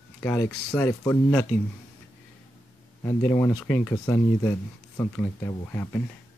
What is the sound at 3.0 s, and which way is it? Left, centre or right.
Speech, centre.